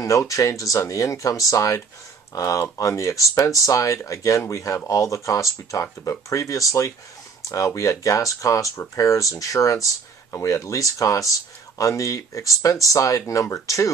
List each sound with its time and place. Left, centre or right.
0.0 s speech: left